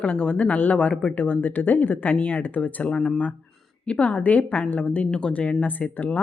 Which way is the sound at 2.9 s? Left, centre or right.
Centre.